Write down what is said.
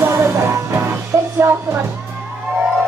Thanks y'all so much.